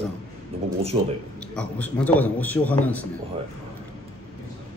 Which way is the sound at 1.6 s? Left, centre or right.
Centre.